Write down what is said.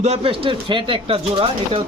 বুদাপেস্টের fat একটা জোড়া, এটা।